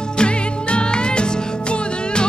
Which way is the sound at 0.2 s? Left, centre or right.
Left.